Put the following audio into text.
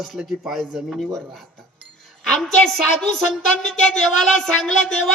बसलं की पाय जमिनीवर राहतात. आमच्या साधू संतांनी त्या देवाला सांगलं, देवा.